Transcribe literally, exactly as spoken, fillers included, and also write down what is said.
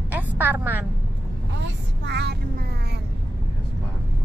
S Parman. S Parman. S Parman.